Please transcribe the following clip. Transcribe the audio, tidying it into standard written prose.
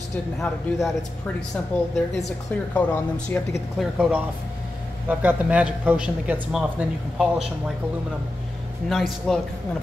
Interested in how to do that, it's pretty simple. There is a clear coat on them, so you have to get the clear coat off. I've got the magic potion that gets them off, and then you can polish them like aluminum. Nice look. I'm going to